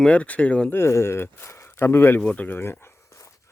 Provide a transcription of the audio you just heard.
மேற்கு சைடு வந்து கம்பி வேலி போட்டிருக்குதுங்க.